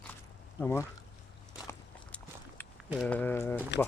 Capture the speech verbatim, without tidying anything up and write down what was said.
Ama e,